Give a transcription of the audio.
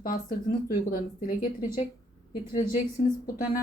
Bastırdığınız duygularınızı dile getireceksiniz bu dönem.